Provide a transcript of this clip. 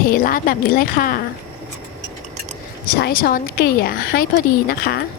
ทราดแบบนี้เลยค่ะ ใช้ช้อนเกลี่ยให้พอดีนะคะ